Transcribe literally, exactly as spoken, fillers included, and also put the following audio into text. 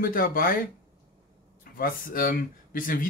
Mit dabei, was ähm, bisschen